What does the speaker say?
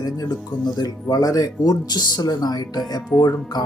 തിരഞ്ഞെടുക്കുന്നതിൽ വളരെ ഊർജ്ജസ്വലനായിട്ട് എപ്പോഴും.